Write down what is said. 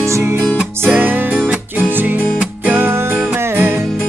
İçin, sevmek için, görmek.